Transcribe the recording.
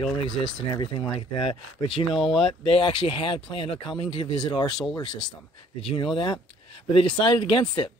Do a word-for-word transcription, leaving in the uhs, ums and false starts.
Don't exist and everything like that. But you know what? They actually had planned on coming to visit our solar system. Did you know that? But they decided against it.